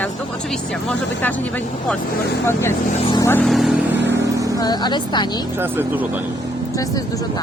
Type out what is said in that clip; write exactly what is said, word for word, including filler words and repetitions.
Oczywiście, może być tak, że nie będzie po polsku, może być po angielsku na przykład. E, Ale jest taniej. Często jest dużo taniej. Często jest dużo.